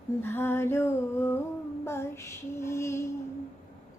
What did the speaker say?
ভালোবাসি।